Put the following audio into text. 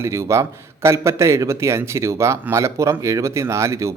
രൂപ, കൽപ്പറ്റ 75 രൂപ, മലപ്പുറം 74 രൂപ.